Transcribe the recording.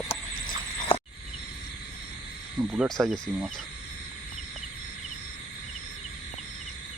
Bullet সাইজের শিং মাছ।